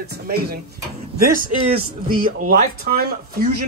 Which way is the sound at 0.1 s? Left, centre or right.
Right.